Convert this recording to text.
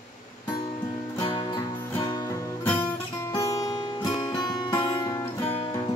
(no speech)